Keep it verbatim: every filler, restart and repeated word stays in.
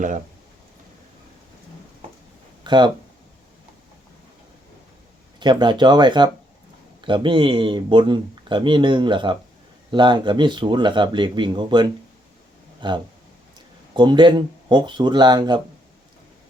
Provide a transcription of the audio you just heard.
นะครับ ครับ แคปหน้าจอไว้ครับ ก็มีบนก็มีหนึ่งแหละครับ ล่างก็มีศูนย์แหละครับเลขวิ่งของเพิ่น ครับ กลมเด่นหกศูนย์ล่างครับ